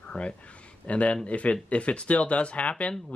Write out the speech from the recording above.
Right? And then if it still does happen,